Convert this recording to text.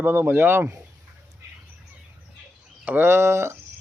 બધો મજા. હવે.